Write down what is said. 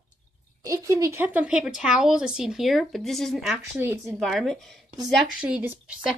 It can be kept on paper towels, as seen here, but this isn't actually its environment. This is actually this